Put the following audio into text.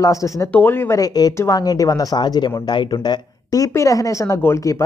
ബ്ലാസ്റ്റേഴ്സിന് തോൽവി വരെ ഏറ്റുവാങ്ങേണ്ടി വന്ന സാഹചര്യമുണ്ടായിട്ടുണ്ട്. TP Rehenesh എന്ന ഗോൾ കീപ്പർ